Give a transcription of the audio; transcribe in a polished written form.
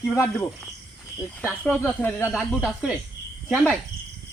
কীভাবে হাত দেবো? টাচ করা তো যাচ্ছে না, এটা ডাকবো টাচ করে। শ্যাম ভাই।